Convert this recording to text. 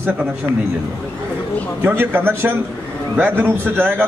से कनेक्शन नहीं ले लो, क्योंकि कनेक्शन वैध रूप से जाएगा।